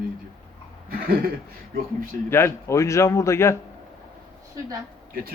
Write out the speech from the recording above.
Gidiyor. Yok mu bir şey? Gel. Oyuncağım burada, gel. Şurada. Getir.